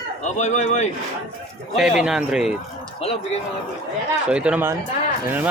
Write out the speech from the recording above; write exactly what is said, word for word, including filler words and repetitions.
Oh, boy, boy, boy. seven hundred. Wala, bigay mo nga boy. So ito naman, ito naman.